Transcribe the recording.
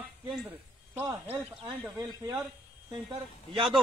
केंद्र सह help and welfare centre Yadav.